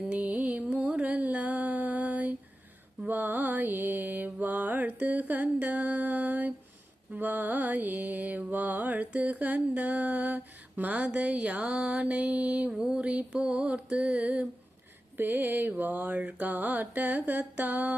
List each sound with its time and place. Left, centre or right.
0.1 s music: right
3.1 s mantra: right
7.1 s music: right
15.2 s mantra: right